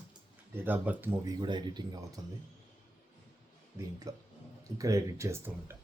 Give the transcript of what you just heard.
Date of birth movie కూడా editing అవుతుంది దీంట్లో. ఇక్కడ ఎడిట్ చేస్తూ ఉంటా.